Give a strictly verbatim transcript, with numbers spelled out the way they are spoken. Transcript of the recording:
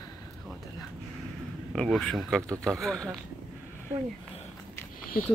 Вот она. Ну, в общем, как-то так. Вот наш кони. И тут.